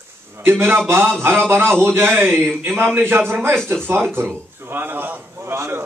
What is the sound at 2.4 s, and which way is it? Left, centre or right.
Speech, centre.